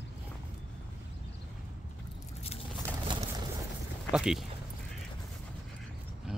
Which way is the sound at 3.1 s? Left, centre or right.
Centre.